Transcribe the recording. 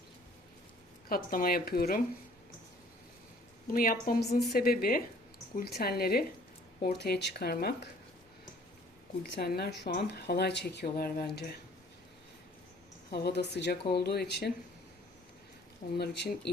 Katlama yapıyorum. Bunu yapmamızın sebebi glutenleri ortaya çıkarmak. Glutenler şu an halay çekiyorlar bence. Hava da sıcak olduğu için onlar için.